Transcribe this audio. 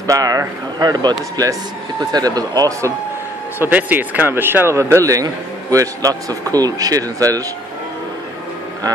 Bar. I've heard about this place. People said it was awesome. So basically it's kind of a shell of a building with lots of cool shit inside it.